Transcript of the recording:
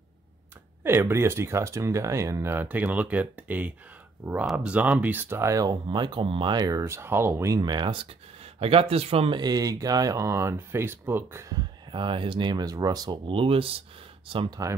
Hey everybody, SD Costume Guy, and taking a look at a Rob Zombie style Michael Myers Halloween mask. I got this from a guy on Facebook. His name is Russell Lewis. Sometime